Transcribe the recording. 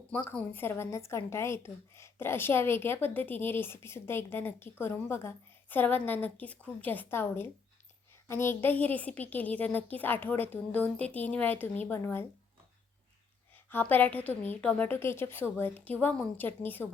उपमा खाऊन सर्वांनाच कंटाळा येतो, तर अशा वेगळ्या पद्धतीने रेसिपीसुद्धा एकदा नक्की करून बघा, सर्वांना नक्कीच खूप जास्त आवडेल. आणि एकदा ही रेसिपी केली तर नक्कीच आठवड्यातून 2 ते 3 वेळा तुम्ही बनवाल. हा पराठा तुम्ही टोमॅटो केचपसोबत किंवा मग चटणीसोबत.